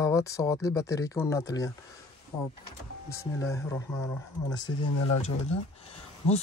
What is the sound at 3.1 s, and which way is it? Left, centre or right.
Speech, centre.